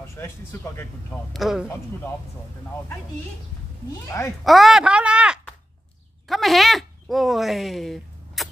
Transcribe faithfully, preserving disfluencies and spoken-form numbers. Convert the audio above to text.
Hast recht, ist sogar kein guten Tag. Äh. Kannst guten Abend sagen, genau. ไอ้ดีนี่ Hey. โอ้ยเผาละเข้ามาแฮโอ้ย。